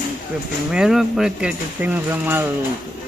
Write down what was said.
Pues primero porque el que tengo amado.